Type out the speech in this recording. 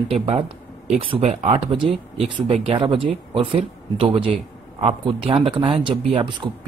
घंटे बाद, एक सुबह 8 बजे, एक सुबह 11 बजे और फिर 2 बजे। आपको ध्यान रखना है जब भी आप इसको।